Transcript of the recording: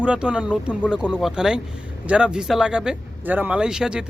পুরাতন আর নতুন বলে কোনো কথা নাই। যারা ভিসা লাগাবে, যারা মালয়েশিয়া যেতে